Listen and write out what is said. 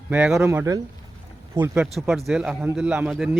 ভাই 11 মডেল, ফুল pad super jail. আলহামদুলিল্লাহ আমাদের।